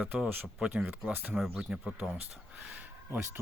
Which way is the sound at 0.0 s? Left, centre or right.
Right.